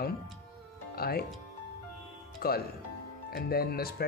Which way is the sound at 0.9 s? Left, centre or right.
Left.